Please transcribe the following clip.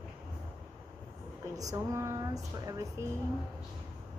Thank you so much for everything.